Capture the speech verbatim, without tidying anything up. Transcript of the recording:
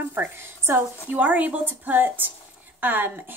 Comfort. So you are able to put um,